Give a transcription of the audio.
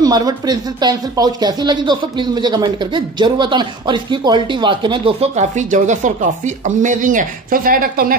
Mermaid princess pencil pouch कैसी लगी दोस्तों, प्लीज मुझे कमेंट करके जरूर बताना। और इसकी क्वालिटी वाकई में दोस्तों काफी जबरदस्त और काफी अमेजिंग है। सो साइड रखता हूँ।